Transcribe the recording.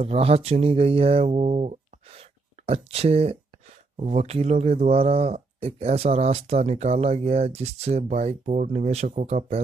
राह चुनी गई है वो अच्छे वकीलों के द्वारा एक ऐसा रास्ता निकाला गया है जिससे बाइक बोर्ड निवेशकों का पैसा।